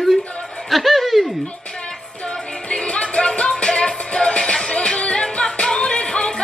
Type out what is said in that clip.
Hey!